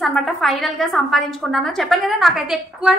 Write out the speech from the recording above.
అనమాట ఫైనల్ గా సంపాదించుకున్నాను. చెప్పాను కదా నాకైతే ఎక్కువ.